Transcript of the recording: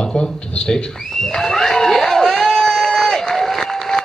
Aqua to the stage. Yeah!